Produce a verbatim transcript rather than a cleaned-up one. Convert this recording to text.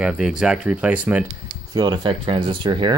We have the exact replacement field effect transistor here.